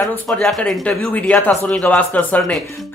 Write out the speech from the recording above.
Channels पर जाकर interview भी दिया था सुनील गावस्कर सर ने।